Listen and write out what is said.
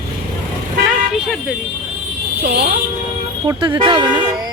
না, কিসের দেরি? পড়তে যেতে হবে না।